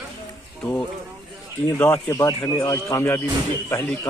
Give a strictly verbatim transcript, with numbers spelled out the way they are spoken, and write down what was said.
तो तीन रात के बाद हमें आज कामयाबी मिली। पहली।